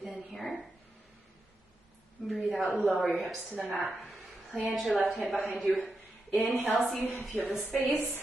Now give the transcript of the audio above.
In here. Breathe out, lower your hips to the mat. Plant your left hand behind you. Inhale, see if you have the space.